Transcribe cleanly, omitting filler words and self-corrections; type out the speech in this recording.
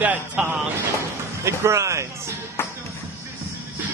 That, Tom. It grinds.